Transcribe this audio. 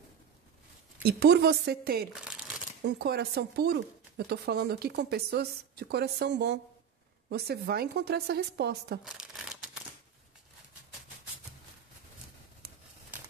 E por você ter um coração puro, eu tô falando aqui com pessoas de coração bom, você vai encontrar essa resposta.